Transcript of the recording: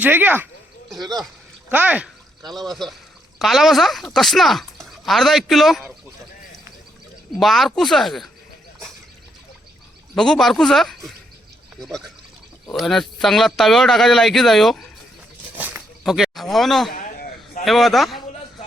है क्या? काय? काला. काला मासा कसना? अर्धा एक किलो बारकूस आहे का? बघू, बारकूस आहे. आणि चांगला तव्यावर टाकायच्या लायकीच आहे हो. ओके भावानो, हे बघ आता.